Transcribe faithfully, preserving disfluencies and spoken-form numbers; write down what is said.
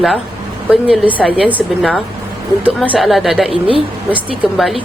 Penyelesaian sebenar untuk masalah dadah ini mesti kembali.